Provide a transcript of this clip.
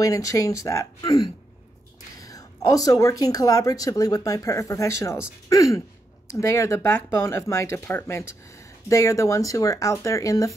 In and change that. Also, working collaboratively with my paraprofessionals. They are the backbone of my department. They are the ones who are out there in the